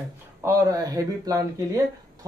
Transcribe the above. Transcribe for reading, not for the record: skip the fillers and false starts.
और heavy plant के लिए।